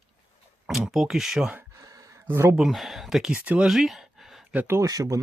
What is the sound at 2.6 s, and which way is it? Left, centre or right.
Speech, centre.